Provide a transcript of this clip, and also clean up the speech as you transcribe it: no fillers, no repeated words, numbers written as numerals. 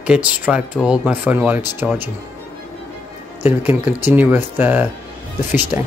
Get Stripe to hold my phone while it's charging. Then we can continue with the fish tank.